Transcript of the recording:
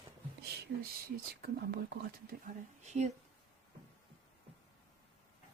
히읗이 지금 안 보일 것 같은데 아래 히읗.